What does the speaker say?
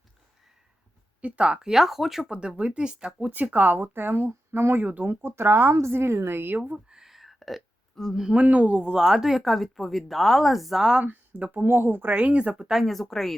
І так, я хочу подивитись таку цікаву тему. На мою думку, Трамп звільнив минулу владу, яка відповідала за допомогу Україні, за питання з Україною.